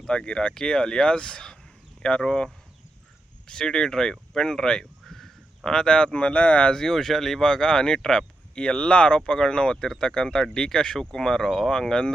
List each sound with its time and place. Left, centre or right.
0.0 s speech: left
5.0 s crow: centre
5.6 s speech: left
6.7 s speech: centre
7.4 s speech: centre